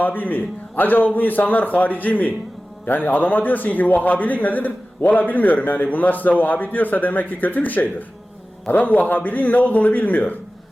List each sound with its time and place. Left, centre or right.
0.0 s a man's voice: left